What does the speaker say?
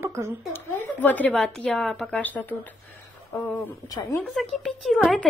Покажу. Вот, ребят, я пока что тут чайник закипятила. Это